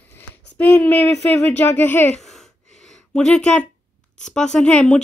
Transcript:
Spain मेरी favourite जगह है। मुझे कैट्स पसंद है। मुझे।